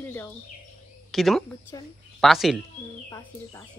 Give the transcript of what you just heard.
কি দেবো? পাঁচিল। পাঁচিল।